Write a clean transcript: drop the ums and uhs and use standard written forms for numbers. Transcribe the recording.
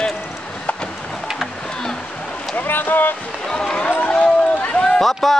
Dobranoc! Papa!